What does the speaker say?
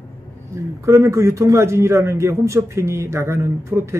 그러면 그 유통마진이라는 게 홈쇼핑이 나가는 프로테.